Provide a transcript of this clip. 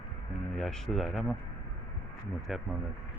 Yani yaşlılar ama yumurta yapmadılar.